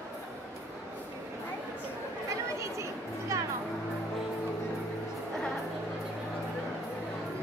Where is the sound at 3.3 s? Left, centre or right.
Right.